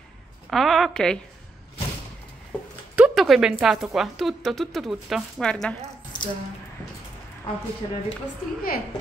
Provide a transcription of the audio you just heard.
Ok. Tutto coibentato qua, tutto, tutto, tutto. Guarda. Yes. Ah, qui c'è la ripostine.